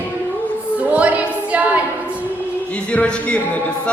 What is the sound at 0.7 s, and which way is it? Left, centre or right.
Music, centre.